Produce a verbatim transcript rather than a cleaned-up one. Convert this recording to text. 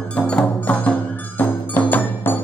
(no speech)